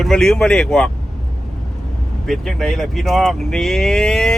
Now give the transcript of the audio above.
นมาลืมว่าเลขออก เป็นจังไดล่ะพี่น้องนี่